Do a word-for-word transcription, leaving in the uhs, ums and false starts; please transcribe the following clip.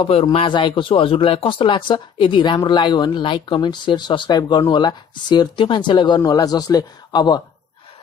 तपाईँहरू माझ आएको छु। हजुरलाई कस्तो लाग्छ? यदि राम्रो लाग्यो भने like, comment, share, subscribe गर्नुहोला। सेयर त्यो मान्छेलाई गर्नुहोला जसले अब।